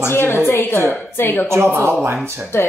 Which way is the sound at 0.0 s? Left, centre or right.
Left.